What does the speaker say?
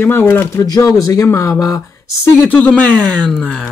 Chiamava quell'altro gioco? Si chiamava Stick It to the Man.